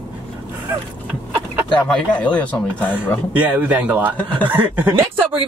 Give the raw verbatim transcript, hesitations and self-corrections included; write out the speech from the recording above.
Damn, how you got Ilya so many times, bro? Yeah, we banged a lot. Next up, we're gonna